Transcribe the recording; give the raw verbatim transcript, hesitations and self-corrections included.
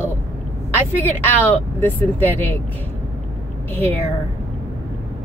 I figured out the synthetic hair.